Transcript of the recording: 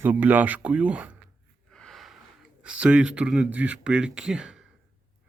За бляшкою. З цієї сторони дві шпильки.